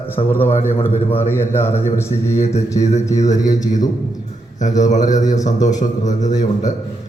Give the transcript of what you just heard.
സൗഹൃദമായിട്ട് ഞങ്ങളോട് പെരുമാറി എല്ലാ അറേഞ്ച്മെൻറ്റ്സ് ചെയ്ത് തരികയും ചെയ്തു. ഞങ്ങൾക്ക് വളരെയധികം സന്തോഷവും കൃതജ്ഞതയുമുണ്ട്.